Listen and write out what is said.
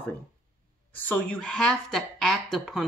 So you have to act upon